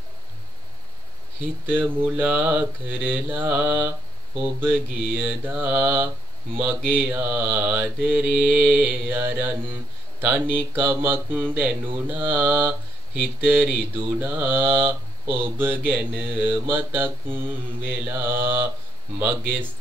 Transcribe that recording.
හිත මුලා කරලා ඔබ ගියදා මගේ ආදරේ අරන් තනිකමක් දැනුණා හිත රිදුනා ඔබ ගැන මතක් වෙලා. මගේ.